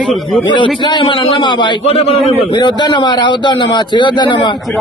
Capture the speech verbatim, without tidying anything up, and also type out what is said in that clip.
మీరు వచ్చినా ఏమన్నా అన్నామా బాయ్? మీరు వద్దన్నమా, రావద్దు అన్నమా, చేయొద్దన్నమా?